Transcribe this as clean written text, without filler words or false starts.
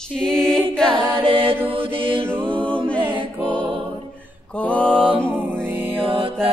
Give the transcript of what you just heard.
Sciccareddu di lu me cori, comu io.